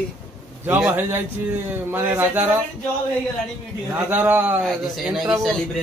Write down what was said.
Job ହେଇଯାଇଛି, ମାନେ ରାଜାର ଜବ୍ ହେଇଗଲାଣି। ରାଜାର।